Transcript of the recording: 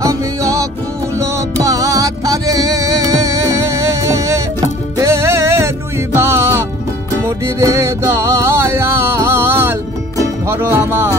আমি অকুল পাথারে ডুইবা মরিরে দয়াল, ধরো আমার।